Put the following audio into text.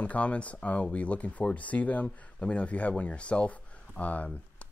In the comments, I will be looking forward to see them. Let me know if you have one yourself.